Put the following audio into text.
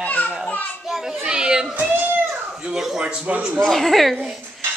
Let's see, Ian. You look like SpongeBob.